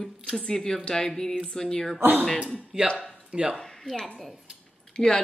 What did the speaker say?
To see if you have diabetes when you're pregnant. Yep. Yep. Yeah, it is. Yeah.